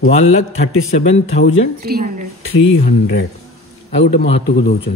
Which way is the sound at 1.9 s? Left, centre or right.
Right.